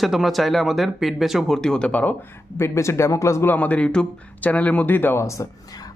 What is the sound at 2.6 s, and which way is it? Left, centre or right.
Speech, left.